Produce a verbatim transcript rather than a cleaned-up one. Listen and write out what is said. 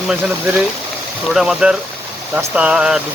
Road আমাদের রাস্তা।